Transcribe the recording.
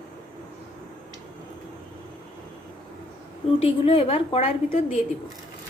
রুটিগুলো এবার কড়াইয়ের ভিতর দিয়ে দিব।